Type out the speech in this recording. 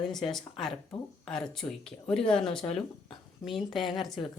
അതിന് ശേഷം അരപ്പ് അരച്ചൊഴിക്കുക. ഒരു കാരണവശാലും മീൻ തേങ്ങ അരച്ച് വെക്കുന്ന.